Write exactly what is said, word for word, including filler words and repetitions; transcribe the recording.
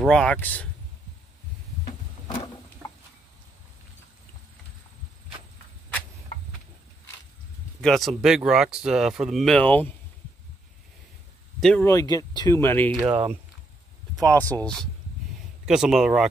Rocks. Got some big rocks uh, for the mill. Didn't really get too many um, fossils. Got some other rocks.